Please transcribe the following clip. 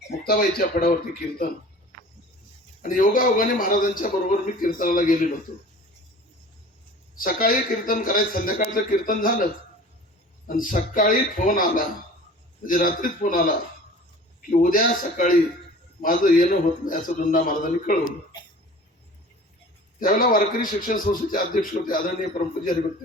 मुक्ताबाईच्या फडावरती कीर्तन आणि योगायोगाने महाराजांच्या बरोबर मी कीर्तनाला गेलेलो होतो. सकाळी कीर्तन करायचं, संध्याकाळचं कीर्तन झालं आणि सकाळी फोन आला, म्हणजे रात्रीच फोन आला की उद्या सकाळी माझं येणं होत नाही असं धुंडा महाराजांनी कळवलं. त्यावेळेला वारकरी शिक्षण संस्थेचे अध्यक्ष होते आदरणीय परमपूज्य हरिभक्त.